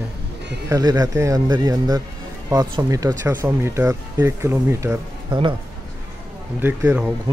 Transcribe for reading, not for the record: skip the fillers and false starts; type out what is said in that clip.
फैले रहते हैं अंदर ही अंदर, 500 metre, 600 metre, 1 kilometre, है ना। देखते रहो।